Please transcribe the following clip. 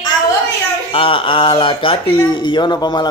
A la Katy y yo nos vamos a la